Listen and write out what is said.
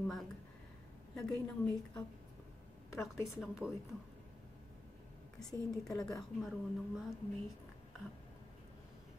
Maglagay ng makeup. Practice lang po ito. Kasi hindi talaga ako marunong mag-makeup.